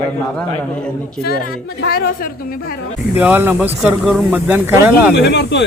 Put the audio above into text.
नारायण राणे यांनी केली आहे. बाहेर हो सर, तुम्ही बाहेर हो. देवाला नमस्कार करून मतदान करायला आलो.